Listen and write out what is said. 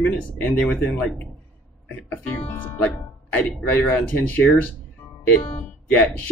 Minutes, and then within like a few, like right around 10 shares, it got